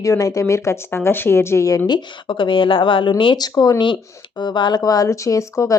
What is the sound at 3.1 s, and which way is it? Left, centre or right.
Speech, left.